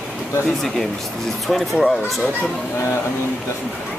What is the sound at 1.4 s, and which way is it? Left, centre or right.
Speech, centre.